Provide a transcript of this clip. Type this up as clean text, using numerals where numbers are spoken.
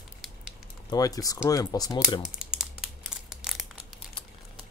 Давайте вскроем, посмотрим.